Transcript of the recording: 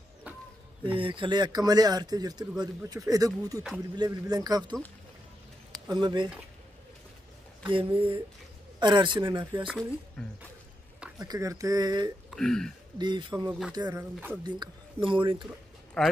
Kalee akka malee aartee jirti dhugaa dubbachuuf eda guutuu itti bilbilee bilbilan kaaftu amma bee deemee araarsina naaf yaasuuni akka gartee dhiifama gootee araaramtu abdiin qaba. Nama waliin tura.